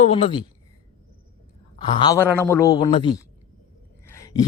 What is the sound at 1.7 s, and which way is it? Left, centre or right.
Speech, centre.